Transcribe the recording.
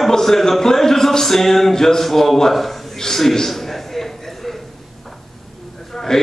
Bible says the pleasures of sin just for what? Season.